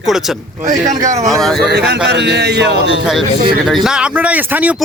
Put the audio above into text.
করেছেন? এখানকার। না, আপনারা স্থানীয়।